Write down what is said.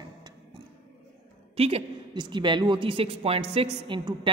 ठीक है, जिसकी वैल्यू होती है 6.6 × 10।